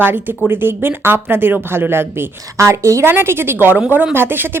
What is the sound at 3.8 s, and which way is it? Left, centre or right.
Speech, right.